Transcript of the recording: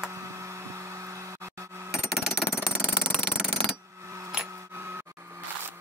(no speech)